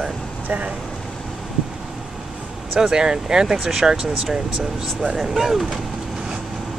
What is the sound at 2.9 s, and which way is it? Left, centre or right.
Speech, centre.